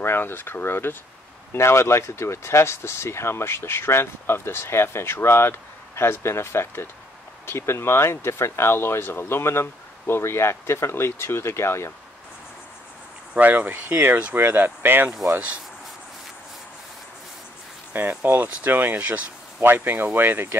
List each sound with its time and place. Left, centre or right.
0.0 s speech: left
1.5 s speech: left
13.4 s speech: right
17.9 s speech: right